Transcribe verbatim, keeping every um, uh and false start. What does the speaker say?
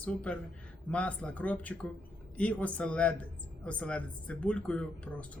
Супер, масла, кропчику і оселедець. Оселедець з цибулькою просто.